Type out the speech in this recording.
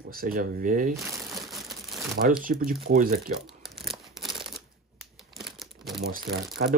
Você já vê vários tipos de coisa aqui, ó. Vou mostrar cada